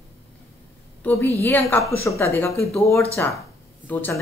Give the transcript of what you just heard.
तो भी ये अंक आपको शुभता देगा कि 2 और 4, 2 चंद्र।